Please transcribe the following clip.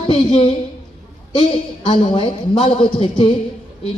Payés et allons être mal retraités.